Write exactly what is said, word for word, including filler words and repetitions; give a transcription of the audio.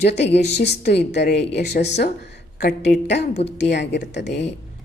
ಜೊತೆಗೆ ಶಿಸ್ತು ಇದ್ದರೆ ಯಶಸ್ಸು ಕಟ್ಟಿಟ್ಟ ಬುತ್ತಿಯಾಗಿರ್ತದೆ.